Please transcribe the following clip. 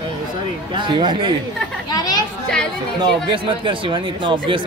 Sorry. Shivani, इतना obvious मत कर शिवानी, इतना ऑब्वियस.